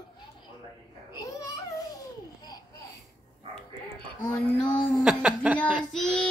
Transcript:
Oh no, my glasses.